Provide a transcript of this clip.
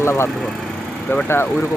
বাধ্য, ব্যাপারটা ওইরকম।